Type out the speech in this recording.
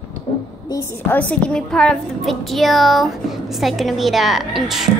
This is also gonna be part of the video. It's like gonna be the intro.